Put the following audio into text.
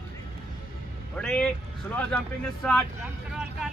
Ready, slow jumping start.